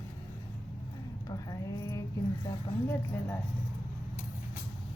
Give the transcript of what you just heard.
पहा, हे 1 इंच आपण घेतलेलं आहे.